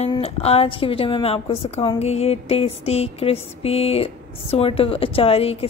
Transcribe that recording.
आज की वीडियो में मैं आपको सिखाऊंगी ये tasty crispy sort of अचारी के।